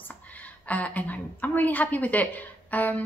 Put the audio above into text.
And I'm really happy with it.